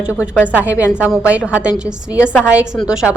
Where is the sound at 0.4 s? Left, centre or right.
Centre.